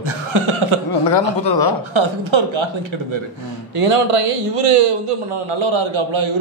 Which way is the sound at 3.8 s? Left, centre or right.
Right.